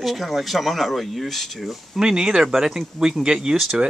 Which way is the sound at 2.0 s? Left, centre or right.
Centre.